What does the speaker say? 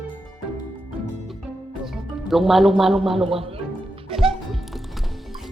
ลงมาลงมาลงมาลงมา